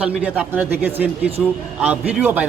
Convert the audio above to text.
মিডিয়াতে আপনারা দেখেছেন কিছু ভিডিও।